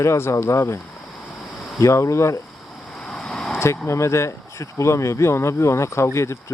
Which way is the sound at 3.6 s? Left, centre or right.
Left.